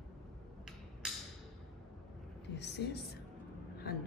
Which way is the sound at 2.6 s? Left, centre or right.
Left.